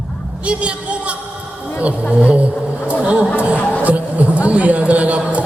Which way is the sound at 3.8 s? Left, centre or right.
Right.